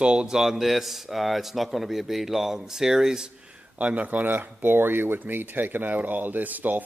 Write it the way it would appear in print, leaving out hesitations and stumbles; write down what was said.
On this, it's not going to be a big long series. I'm not going to bore you with me taking out all this stuff.